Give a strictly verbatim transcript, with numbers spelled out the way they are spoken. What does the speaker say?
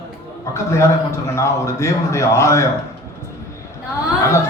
பக்கத்துல யாரை கொஞ்சம், நான் ஒரு தேவனுடைய ஆலயம். நல்லா.